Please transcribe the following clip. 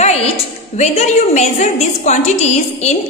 Write whether you measure these quantities in